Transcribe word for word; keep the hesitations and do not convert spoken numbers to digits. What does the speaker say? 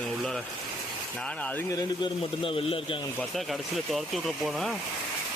உள்ளார. நான் அதுங்க ரெண்டு பேரும் மட்டும்தான் வெளில இருக்காங்கன்னு பார்த்தா கடைசியில் துரத்தி விட்ற போனால்.